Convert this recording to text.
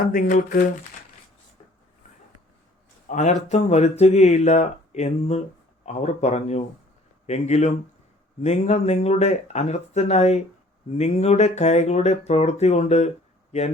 നിങ്ങൾക്ക് അനർത്ഥം വരുത്തുകയില്ല എന്ന് അവർ പറഞ്ഞു. എങ്കിലും നിങ്ങൾ നിങ്ങളുടെ അനർത്ഥത്തിനായി നിങ്ങളുടെ കൈകളുടെ പ്രവൃത്തികൊണ്ട്.